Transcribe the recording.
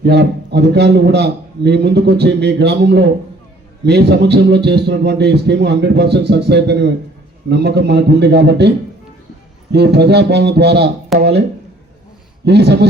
ఇలా అధికారులు కూడా మీ ముందుకు వచ్చి మీ గ్రామంలో మీ సమక్షంలో చేస్తున్నటువంటి స్కీము 100% సక్సెస్ అవుతుందని నమ్మకం మనకు ఉంది. కాబట్టి ఈ ప్రజాపాలన ద్వారా కావాలి. ఈ సమస్య.